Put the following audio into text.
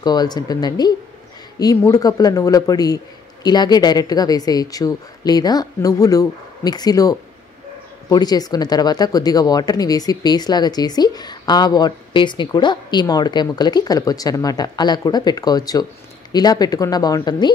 కోవాల్సి ఉంటుందండి. ఈ 3 కప్పుల నువ్వుల పొడి ఇలాగే డైరెక్ట్గా వేసేయచ్చు, లేదా నువ్వులు మిక్సీలో పొడి చేసుకున్న తర్వాత కొద్దిగా వాటర్ని వేసి పేస్ట్ లాగా చేసి ఆ పేస్ట్ని కూడా ఈ మామిడికాయ ముక్కలకి కలపొచ్చు అనమాట. అలా కూడా పెట్టుకోవచ్చు. ఇలా పెట్టుకున్నా బాగుంటుంది.